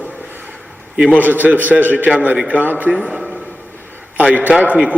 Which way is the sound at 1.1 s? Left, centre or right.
Right.